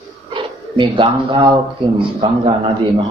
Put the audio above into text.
මේ ගංගාවකින් ගංගා නදියේ.